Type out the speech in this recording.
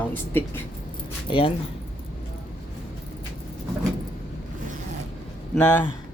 Stick. Ayan. Na.